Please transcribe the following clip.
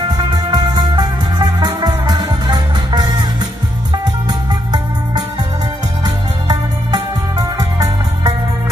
(no speech)